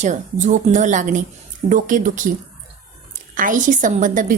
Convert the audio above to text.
झोप न लागणे, डोकेदुखी, आईशी संबंध.